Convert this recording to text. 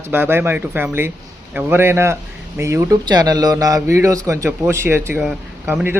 Bye bye my YouTube family. ఎవరైనా మీ YouTube ఛానల్లో నా వీడియోస్ కొంచెం పోస్ట్ చేయొచ్చుగా కమ్యూనిటీ.